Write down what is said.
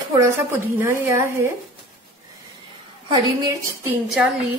थोड़ा सा पुदीना लिया है, हरी मिर्च 3-4 ली।